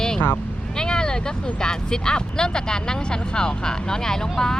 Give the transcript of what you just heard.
ง ครับ ง่ายๆเลยก็คือการ sit up เริ่มจากการนั่งชันเข่าค่ะ นอนหงายลงไป